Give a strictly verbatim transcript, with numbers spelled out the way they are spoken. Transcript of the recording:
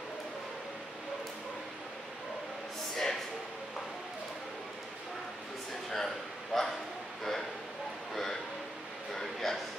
Sit. Good sit, Charlie. Watch. Good. Good. Good. Yes.